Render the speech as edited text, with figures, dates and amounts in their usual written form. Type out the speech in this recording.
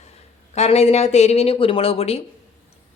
കാരണം ഇതിനകത്ത് എരിവിന് കുരുമുളക് പൊടി.